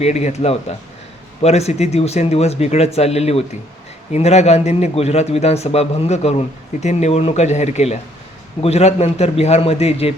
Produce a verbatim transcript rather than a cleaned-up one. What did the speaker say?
पेट घेतला होता. परिस्थिती दिवसेंदिवस बिघडत चाललेली होती. इंदिरा गांधींनी गुजरात विधानसभा भंग करून तिथे निवडणुका जाहीर केल्या. गुजरातनंतर बिहारमध्ये जे.